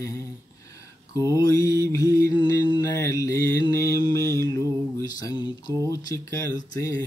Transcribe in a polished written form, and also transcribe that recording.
हैं। कोई भी निर्णय लेने में लोग संकोच करते।